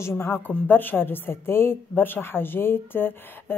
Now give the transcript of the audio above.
معاكم برشا recettes، برشا حاجات.